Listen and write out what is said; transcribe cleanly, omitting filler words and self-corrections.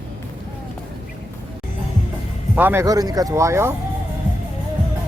밤에 걸으니까 좋아요?